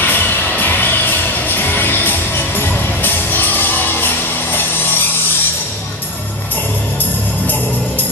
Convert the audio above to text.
(no speech)